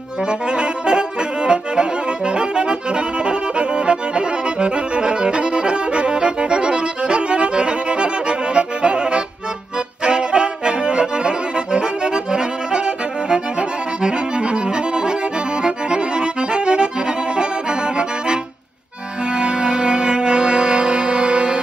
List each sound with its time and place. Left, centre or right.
0.2 s accordion: right
19.2 s music: right